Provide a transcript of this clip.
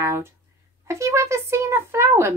Have you ever seen a flower